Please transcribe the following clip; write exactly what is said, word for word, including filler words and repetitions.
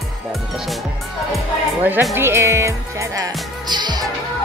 Dami pa sora. What's up, D M? Shout out.